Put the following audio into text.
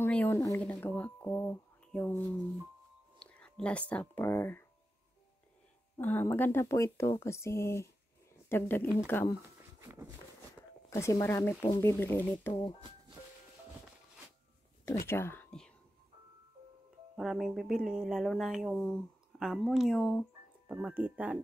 Ngayon, ang ginagawa ko, yung Last Supper. Maganda po ito kasi dagdag income. Kasi marami pong bibili nito. Ito siya. Maraming bibili, lalo na yung amo nyo. Pag makita.